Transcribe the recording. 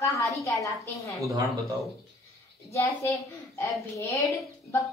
शाकाहारी कहलाते हैं। उदाहरण बताओ। जैसे भेड़,